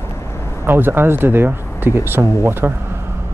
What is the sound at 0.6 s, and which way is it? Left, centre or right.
Speech, right.